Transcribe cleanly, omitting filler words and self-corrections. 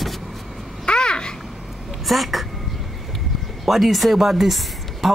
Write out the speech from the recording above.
Ah! Zach, what do you say about this?